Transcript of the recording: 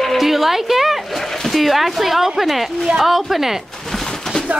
Do you like it? Do you actually open it? Yeah. Open it.